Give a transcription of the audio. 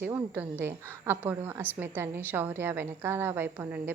ఉంటుంది. అప్పుడు అస్మితని శౌర్య వెనకాల వైపు నుండి.